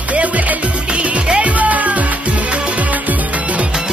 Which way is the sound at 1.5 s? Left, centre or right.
Right.